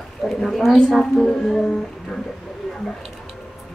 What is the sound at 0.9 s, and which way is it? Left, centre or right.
Speech, centre.